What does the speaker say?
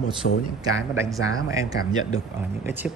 Một số những cái mà đánh giá mà em cảm nhận được ở những cái chiếc.